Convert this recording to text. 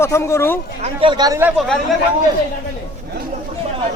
প্রথম গরু। আঙ্কেল, গাড়ি লাগবো, গাড়ি লাগবো।